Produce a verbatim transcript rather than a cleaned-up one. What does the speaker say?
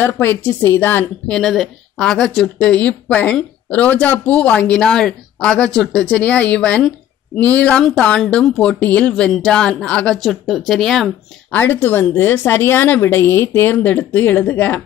உடற்பயிற்சி செய்தான். என்னது? அகச்சுட்டு. இப்பெண் ரோஜா பூ வாங்கினாள். அகச்சுட்டு. சரியா? இவன் நீளம் தாண்டும் போட்டியில் வென்றான். அகச்சுட்டு. சரியா? அடுத்து வந்து சரியான விடையை தேர்ந்தெடுத்து எழுதுக.